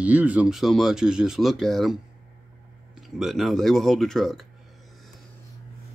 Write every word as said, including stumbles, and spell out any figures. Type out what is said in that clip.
Use them so much as just look at them. But no, they will hold the truck.